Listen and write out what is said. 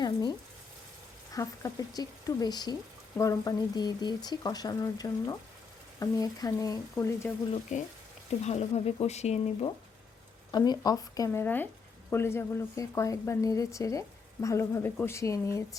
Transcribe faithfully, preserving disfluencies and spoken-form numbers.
আমি হাফ কাপের চেয়ে একটু বেশি গরম পানি দিয়ে দিয়েছি কষানোর জন্য। আমি এখানে কলিজাগুলোকে একটু ভালোভাবে কষিয়ে নিব। আমি অফ ক্যামেরায় কলিজাগুলোকে কয়েকবার নেড়ে চেড়ে ভালোভাবে কষিয়ে নিয়েছি।